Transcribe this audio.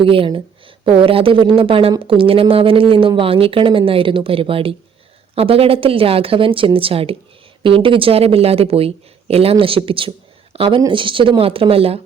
യാണ്. പോരാതെ വരുന്ന പണം കുഞ്ഞനമ്മാവനിൽ നിന്നും വാങ്ങിക്കണമെന്നായിരുന്നു പരിപാടി. അപകടത്തിൽ രാഘവൻ ചെന്ന് ചാടി. വീണ്ടു വിചാരമില്ലാതെ പോയി. എല്ലാം നശിപ്പിച്ചു. അവൻ നശിച്ചതു മാത്രമല്ല,